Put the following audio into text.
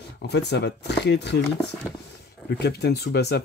En fait, ça va très très vite. Le Capitaine Tsubasa.